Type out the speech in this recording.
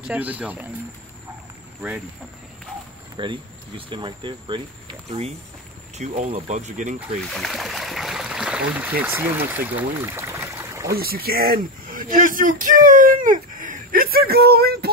To do the dump. Ready. Okay. Ready? You can stand right there. Ready? Yes. 3, 2. Oh, the bugs are getting crazy. Oh, you can't see them once they go in. Oh, yes, you can! Yep. Yes, you can! It's a glowing